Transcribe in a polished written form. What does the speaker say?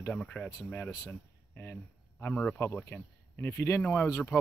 Democrats in Madison, and I'm a Republican. And if you didn't know I was a Republican,